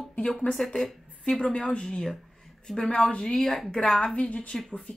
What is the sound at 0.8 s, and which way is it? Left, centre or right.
A woman's voice, centre.